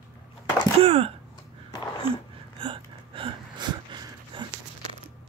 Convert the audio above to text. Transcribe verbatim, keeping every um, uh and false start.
Yeah.